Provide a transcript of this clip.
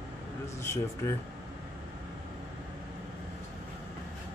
There's the shifter.